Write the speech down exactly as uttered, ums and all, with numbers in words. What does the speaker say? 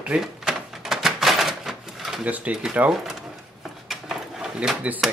Tray. Just take it out, lift this.